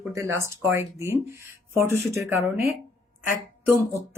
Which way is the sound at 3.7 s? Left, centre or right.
Centre.